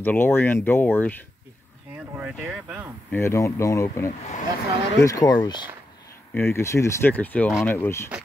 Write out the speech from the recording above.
DeLorean doors. Handle right there, boom. Yeah, don't open it. That's how that this car was, you know, you can see the sticker still on it. Was.